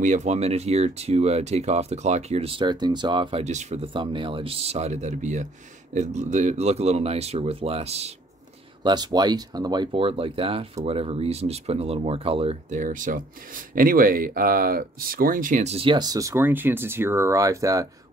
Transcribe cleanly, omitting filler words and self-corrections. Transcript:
We have 1 minute here to take off the clock here to start things off. I just, for the thumbnail, I just decided that it'd look a little nicer with less white on the whiteboard like that for whatever reason, just putting a little more color there. So anyway, scoring chances. Yes, so scoring chances here arrived at.